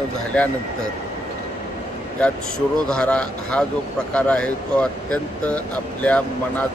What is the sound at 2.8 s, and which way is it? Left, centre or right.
Speech, centre.